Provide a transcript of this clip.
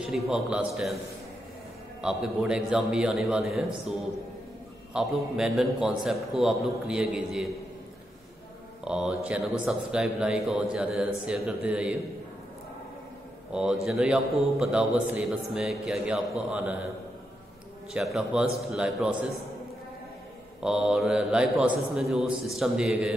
For class 10th आपके board exam भी आने वाले हैं, सो आप लोग main main concept को आप लोग क्लियर कीजिए और चैनल को सब्सक्राइब, लाइक और ज़्यादा से ज़्यादा शेयर करते रहिए। और जनरली आपको पता होगा सिलेबस में क्या क्या आपको आना है। Chapter first life process, और लाइफ प्रोसेस में जो सिस्टम दिए गए।